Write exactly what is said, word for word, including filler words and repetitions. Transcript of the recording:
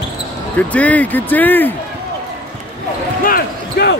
Good D, good D. Come on, let's go.